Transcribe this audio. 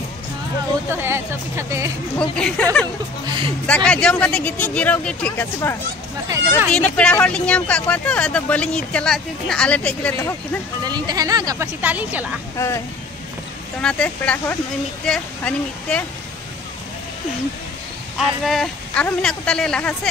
हाँ, वो तो है, सब ही खाते हैं। ᱫᱟᱠᱟ ᱡᱚᱢ ᱠᱟᱛᱮ ᱜᱤᱛᱤᱡ ᱡᱤᱨᱟᱹᱣ ᱜᱮ ᱴᱷᱤᱠᱟ ᱥᱮ ᱵᱟᱝ? ᱵᱟᱠᱷᱟᱡ ᱫᱚ ᱛᱚ ᱛᱤᱦᱤᱧ ᱫᱚ ᱯᱮᱲᱟ ᱦᱚᱲ ᱞᱤᱧ ᱧᱟᱢ ᱠᱟᱜ ᱠᱚᱣᱟ ᱛᱚ, ᱟᱫᱚ ᱵᱟᱹᱞᱤᱧ ᱪᱟᱞᱟᱜ ᱦᱚᱪᱚ ᱠᱤᱱᱟ, ᱟᱞᱮ ᱴᱷᱮᱡ ᱜᱮᱞᱮ ᱫᱚᱦᱚ ᱠᱤᱱᱟ᱾ ᱚᱸᱰᱮ ᱞᱤᱧ ᱛᱟᱦᱮᱱᱟ, ᱜᱟᱯᱟ ᱥᱮᱛᱟᱜ ᱞᱤᱧ ᱪᱟᱞᱟᱜᱼᱟ᱾ ᱦᱳᱭ᱾ ᱛᱚ ᱚᱱᱟᱛᱮ ᱯᱮᱲᱟ ᱦᱚᱲ ᱱᱩᱭ ᱢᱤᱫᱴᱮᱡ, ᱦᱟᱹᱱᱤ ᱢᱤᱫᱴᱮᱡ, ᱟᱨ ᱟᱨᱦᱚᱸ ᱢᱮᱱᱟᱜ ᱠᱚ ᱛᱟᱞᱮᱭᱟ ᱞᱟᱦᱟ ᱥᱮᱫ᱾